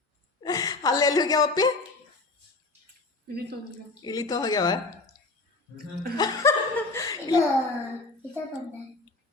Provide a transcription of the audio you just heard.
ಅಲ್ಲಿ ಎಲ್ಲಿ ಹೋಗ್ಯಾವಪ್ಪಿ? ಇಲ್ಲಿ ಹೋಗ್ಯಾವ. ಇದು ಬಂದ.